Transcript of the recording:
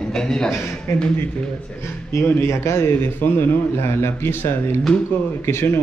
Entendí la Entendiste. Y bueno, y acá de fondo, ¿no? La pieza del Duco, que yo no.